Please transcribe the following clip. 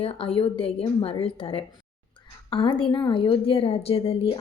ಅಯೋಧ್ಯೆಗೆ ಮರಳ್ತಾರೆ. ಆ ದಿನ ಅಯೋಧ್ಯೆ ರಾಜ್ಯದಲ್ಲಿ.